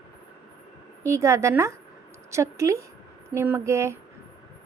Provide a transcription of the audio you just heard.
ಈಗ ಅದನ್ನು ಚಕ್ಲಿ ನಿಮಗೆ.